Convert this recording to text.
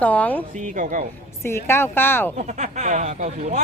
2 499 499 9590.